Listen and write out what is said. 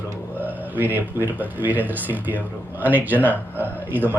ವೀರೇಂದ್ರ ಸಿಂಪಿ ಅವರು, ಅನೇಕ ಜನ ಇದು.